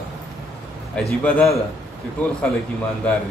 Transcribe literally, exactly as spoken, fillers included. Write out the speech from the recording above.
عجیبه دا ده چې ټول خلک ایماندار دي.